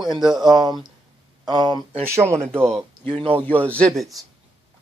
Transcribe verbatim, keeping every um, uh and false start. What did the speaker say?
And the um um and showing the dog, you know, your exhibits.